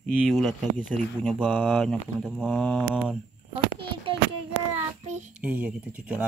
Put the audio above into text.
Ih, ulat kaki seribunya banyak teman-teman. Oke, kita cuci rapi. Iya, kita cuci.